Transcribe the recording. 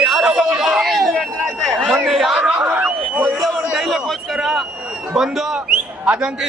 ಮೊನ್ನೆ ಯಾರೋ ಒಂದೇ ಒಂದು ಡೈಲಾಗ್ಗೋಸ್ಕರ ಬಂದು ಅದಂತೆ.